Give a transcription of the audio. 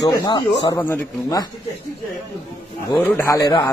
चोकमा सार्वजनिक रूपमा गोरु ढालेर।